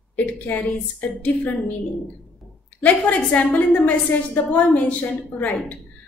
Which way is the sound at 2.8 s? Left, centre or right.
Left.